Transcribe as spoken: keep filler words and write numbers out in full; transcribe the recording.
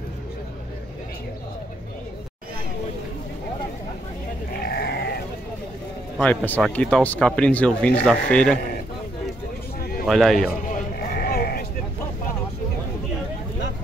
Aí, pessoal, aqui tá os caprinos e ovinos da feira. Olha aí, ó.